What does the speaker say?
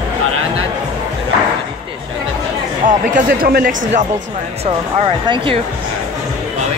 Oh, because they told me next to double tonight. So, all right, thank you.